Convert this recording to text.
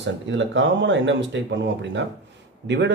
இதில் காமனாக என்ன மிஸ்டேக் பண்ணுவோம் அப்படின்னா, டிவைடர்.